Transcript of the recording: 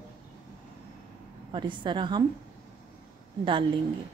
और इस तरह हम डाल लेंगे।